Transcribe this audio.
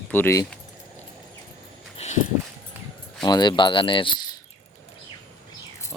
পুরি আমাদের বাগানের।